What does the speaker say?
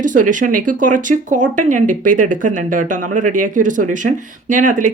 ഒരു സൊല്യൂഷനിലേക്ക് കുറച്ച് കോട്ടൺ ഞാൻ ഡിപ്പ് ചെയ്തെടുക്കുന്നുണ്ട് കേട്ടോ. നമ്മൾ റെഡിയാക്കിയ ഒരു സൊല്യൂഷൻ ഞാൻ അതിലേക്ക്